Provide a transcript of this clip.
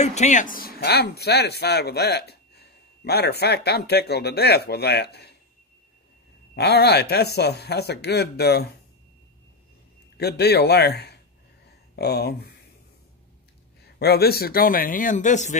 2/10. I'm satisfied with that. Matter of fact, I'm tickled to death with that. All right, that's a good deal there. Well, this is going to end this video.